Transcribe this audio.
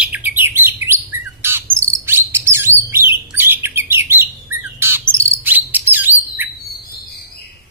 (no speech)